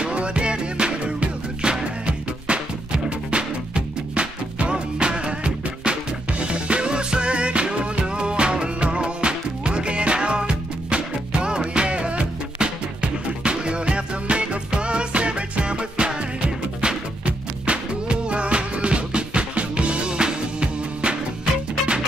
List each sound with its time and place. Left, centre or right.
0.0 s music: right